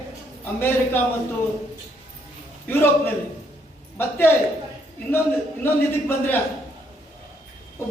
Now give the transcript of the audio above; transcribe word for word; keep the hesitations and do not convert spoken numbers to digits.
America ಮತ್ತು ಯುರೋಪ್ನಲ್ಲಿ. ಮತ್ತೆ ಇನ್ನೊಂದು ಇನ್ನೊಂದು ಇದಕ್ಕೆ ಬಂದರೆ.